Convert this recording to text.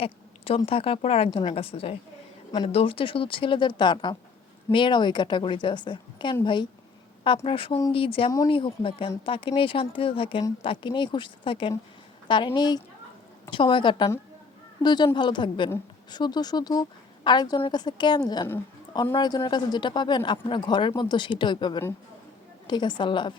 একজন থাকার পর আরেকজনের কাছে যায়। মানে দোষ যে শুধু ছেলেদের তা না, মেয়েরাও এই ক্যাটাগরিতে আছে। কেন ভাই? আপনার সঙ্গী যেমনই হোক না কেন, তাকে নিয়েই শান্তিতে থাকেন, তাকে নিয়েই খুশিতে থাকেন, তারে নিয়েই সময় কাটান, দুজন ভালো থাকবেন। শুধু শুধু আরেকজনের কাছে কেন যান? অন্য আরেকজনের কাছে যেটা পাবেন আপনার ঘরের মধ্যে সেটাই পাবেন। ঠিক আছে, আল্লাহ হাফেজ।